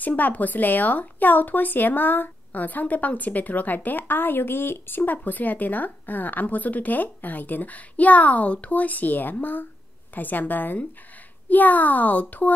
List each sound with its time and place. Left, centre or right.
0.0 s a woman's voice: left